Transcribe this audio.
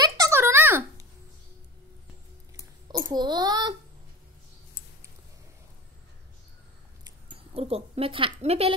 तो करो ना। ओहो रुको, मैं पहले।